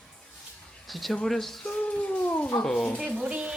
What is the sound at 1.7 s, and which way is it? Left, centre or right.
Speech, centre.